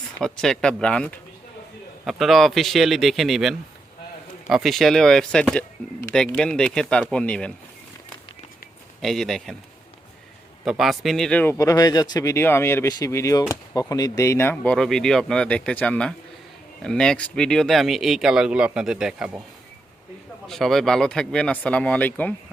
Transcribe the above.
হচ্ছে একটা ব্র্যান্ড, আপনারা অফিসিয়ালি দেখে নেবেন, অফিসিয়ালি ওয়েবসাইট দেখবেন, দেখে তারপর নেবেন। এই যে দেখেন, তো 5 মিনিটের উপরে হয়ে যাচ্ছে ভিডিও, আমি এর বেশি ভিডিও কখনই দেই না, বড় ভিডিও আপনারা দেখতে চান না। নেক্সট ভিডিওতে আমি এই কালারগুলো আপনাদের দেখাবো। সবাই ভালো থাকবেন, আসসালামু আলাইকুম।